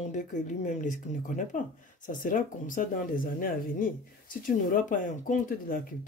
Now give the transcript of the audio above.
Que lui-même ne connaît pas. Ça sera comme ça dans des années à venir. Si tu n'auras pas un compte de la crypto.